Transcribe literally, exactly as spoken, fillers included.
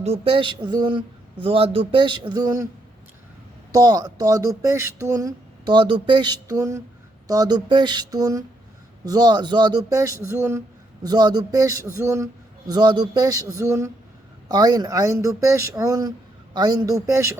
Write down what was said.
দু পেশ জুন, জোয়া দু পেশ জুন। ত, ত দু পেশ তুন, ত দু পেশ তুন, ত দু পেশ তুন। জ, জ দু পেশ জুন, জ দু পেশ জুন, জ দু পেশ জুন। আইন, আইন দু পেশ উন, আইন দু পেশ।